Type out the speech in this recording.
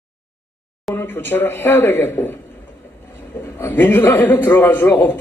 교체를 해야 되겠고 민주당에는 들어갈 수가 없.